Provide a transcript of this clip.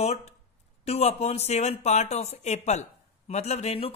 Got 2/7 part of apple, मतलब रेनू।